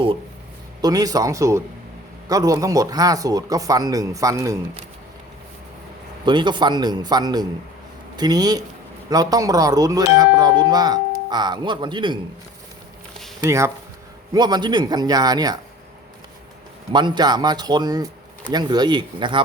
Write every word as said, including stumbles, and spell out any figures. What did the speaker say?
ตร ตัวนี้ สอง สูตร ก็รวมทั้งหมด ห้า สูตร ก็ฟัน หนึ่ง ฟัน หนึ่ง ตัวนี้ก็ฟัน หนึ่ง ฟัน หนึ่ง ทีนี้เราต้องรอรุ้นด้วยนะครับ รอรุ้นว่า อ่างวดวันที่ หนึ่ง นี่ครับ งวดวันที่ หนึ่ง กันยาเนี่ย มันจะมาชนยังเหลืออีกนะครับ